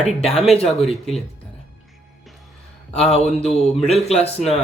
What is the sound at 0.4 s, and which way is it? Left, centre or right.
Speech, left.